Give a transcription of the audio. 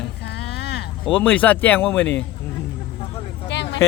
ค่ะ โอ้ มื้อนี้สอดแจ้งว่ามื้อนี้ แจ้งไหม